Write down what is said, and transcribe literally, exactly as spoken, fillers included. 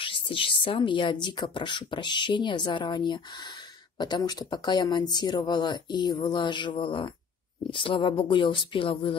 Шести часам. Я дико прошу прощения заранее, потому что пока я монтировала и вылаживала, слава богу, я успела выложить.